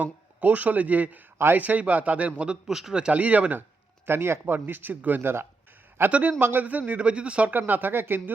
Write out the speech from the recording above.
কৌশলে যে আইএসআই বা তাদের মদতপুষ্টরা চালিয়ে যাবে না, তা নিয়ে একবার নিশ্চিত গোয়েন্দারা। এতদিন বাংলাদেশের নির্বাচিত সরকার না থাকায় কেন্দ্রীয়